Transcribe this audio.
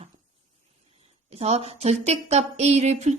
그래서 절대값 a를 풀